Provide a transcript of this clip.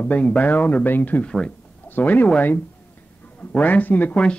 Of being bound or being too free. So anyway, we're asking the question.